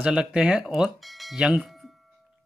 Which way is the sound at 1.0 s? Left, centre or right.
Centre.